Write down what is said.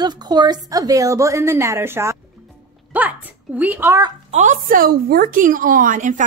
Of course, available in the Natto shop. But we are also working on, in fact,